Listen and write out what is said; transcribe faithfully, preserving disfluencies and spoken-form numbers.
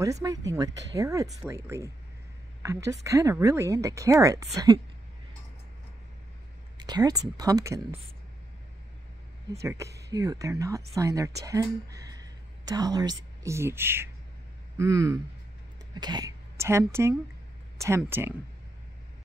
What is my thing with carrots lately? I'm just kind of really into carrots. Carrots and pumpkins. These are cute. They're not signed. They're ten dollars each. Mmm. Okay. Tempting, tempting.